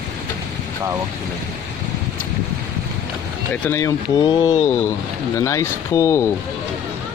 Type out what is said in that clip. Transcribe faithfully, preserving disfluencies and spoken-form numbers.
Tawag sila. Ito na yung pool. The nice pool.